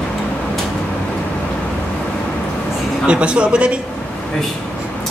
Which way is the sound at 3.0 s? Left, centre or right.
Centre.